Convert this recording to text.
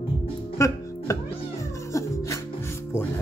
Boy.